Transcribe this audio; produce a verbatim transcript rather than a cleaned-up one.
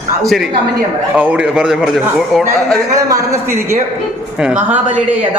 ശരി. കമന്റ് ചെയ്യാൻ പറയാം. ആ, ഓടി പറഞ്ഞോ പറഞ്ഞോ. ഓ- ഓ- എന്തായാലും ഞങ്ങള് മറന്ന സ്ഥിതിക്ക് മഹാബലിയുടെ.